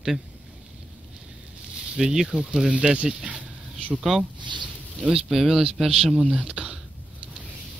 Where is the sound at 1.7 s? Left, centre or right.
Centre.